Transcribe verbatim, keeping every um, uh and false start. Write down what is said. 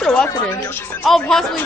Watch it. Oh, possibly.